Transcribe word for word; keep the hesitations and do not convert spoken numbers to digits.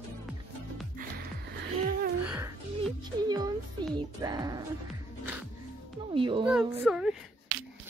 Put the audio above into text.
Mi chilloncita. No llores. I'm sorry.